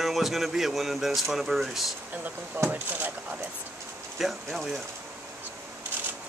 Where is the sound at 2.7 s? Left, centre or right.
Right.